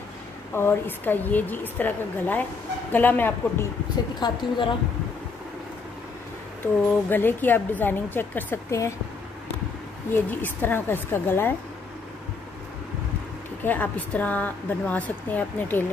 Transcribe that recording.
और इसका ये जी इस तरह का गला है। गला मैं आपको डीप से दिखाती हूँ ज़रा। तो गले की आप डिज़ाइनिंग चेक कर सकते हैं। ये जी इस तरह का इसका गला है, ठीक है। आप इस तरह बनवा सकते हैं अपने टेलर।